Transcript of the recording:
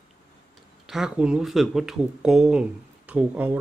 ถ้าคุณรู้สึกว่าถูกโกง ถูกเอา